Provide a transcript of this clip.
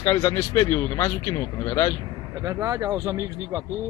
Fiscalizar nesse período, né? Mais do que nunca, não é verdade? É verdade, aos amigos de Iguatu,